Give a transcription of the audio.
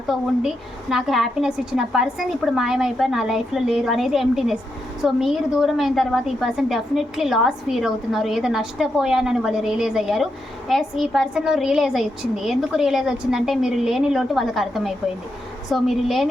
ఉండి నాకు హ్యాపీనెస్ ఇచ్చిన పర్సన్ ఇప్పుడు మాయమైపోయారు, నా లైఫ్లో లేరు అనేది ఎంప్టీనెస్. సో మీరు దూరం అయిన తర్వాత ఈ person definitely loss feel అవుతున్నారు, ఏదో నష్టపోయానని వాళ్ళు రియలైజ్ అయ్యారు. ఎస్, ఈ పర్సన్లో రియలైజ్ వచ్చింది. ఎందుకు రియలైజ్ వచ్చిందంటే మీరు లేని లోటు వాళ్ళకి అర్థమైపోయింది. సో మీరు లేని